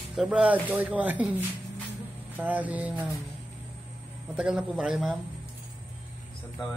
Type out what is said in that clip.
Sir Brad, kaway-kaway. Saka si ma'am. Matagal na po ba kayo, ma'am? Isang taon.